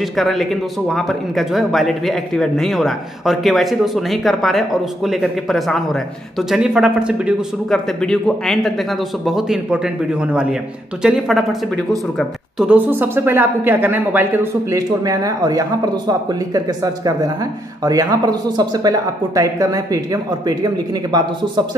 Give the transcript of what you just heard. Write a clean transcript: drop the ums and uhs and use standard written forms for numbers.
कर रहे हैं, लेकिन दोस्तों वहां पर इनका जो है वॉलेट भी एक्टिवेट नहीं हो रहा है और केवाईसी दोस्तों नहीं कर पा रहे और उसको लेकर के परेशान हो रहे हैं। तो चलिए फटाफट से वीडियो को शुरू करते हैं। वीडियो को एंड तक देखना दोस्तों, बहुत ही इंपॉर्टेंट वीडियो होने वाली है। तो चलिए फटाफट से वीडियो को शुरू करते हैं। तो दोस्तों सबसे पहले आपको क्या करना है, मोबाइल के दोस्तों प्ले स्टोर में आना है और यहाँ पर दोस्तों आपको लिख करके सर्च कर देना है। और यहाँ पर दोस्तों सबसे पहले आपको टाइप करना है पेटीएम, और पेटीएम लिखने के बाद दोस्तों सबसे